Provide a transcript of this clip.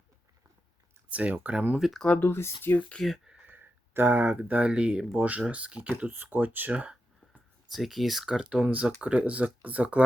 Це я окремо відкладу листівки. Так, далі, боже, скільки тут скотча. Це якийсь картон.